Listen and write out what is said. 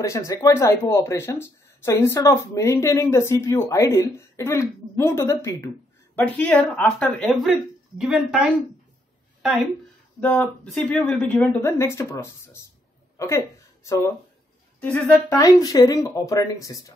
Operations requires IPO operations. So instead of maintaining the CPU idle, it will move to the P2. But here, after every given time, the CPU will be given to the next processes. Okay, so this is the time sharing operating system.